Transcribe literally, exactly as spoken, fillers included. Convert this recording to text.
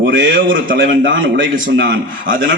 ஒரே ஒரு தலைவன் தான் உலகில் சொன்னான். அது.